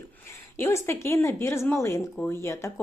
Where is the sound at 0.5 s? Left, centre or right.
Left.